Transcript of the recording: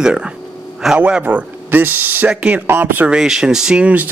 However, this second observation seems